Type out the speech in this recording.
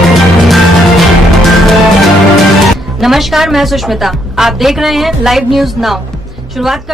नमस्कार, मैं सुष्मिता, आप देख रहे हैं live news now. शुरुआत।